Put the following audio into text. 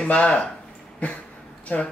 มา ใช่ไหม